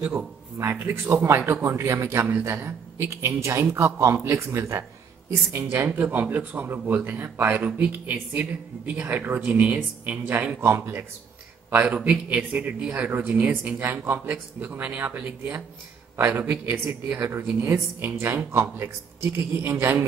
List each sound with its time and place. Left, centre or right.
0.6 s a man's voice: right
11.7 s a man's voice: centre; by 20.1 s right